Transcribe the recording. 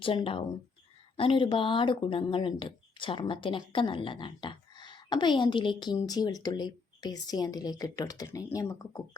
ഉണ്ടാവും. അങ്ങനെ ഒരുപാട് ഗുണങ്ങളുണ്ട്, ചർമ്മത്തിനൊക്കെ നല്ലതാണ് കേട്ടോ. അപ്പോൾ ഞാൻ ഇതിലേക്ക് ഇഞ്ചി വെളുത്തുള്ളി പേസ്റ്റ് ഞാൻ ഇതിലേക്ക് ഇട്ട് കൊടുത്തിട്ടുണ്ട്. നമുക്ക് കുക്കർ.